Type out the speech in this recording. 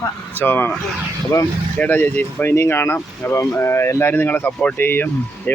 ശോഭ. അപ്പം കേട്ടാ ചേച്ചി, അപ്പം ഇനിയും കാണാം. അപ്പം എല്ലാവരും നിങ്ങളെ സപ്പോർട്ട് ചെയ്യും.